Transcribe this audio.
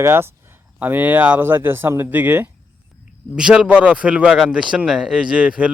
গাছ। আমি আরও যাইতেছি সামনের দিকে। বিশাল বড় ফেল বাগান দেখছেন না, এই যে ফেল।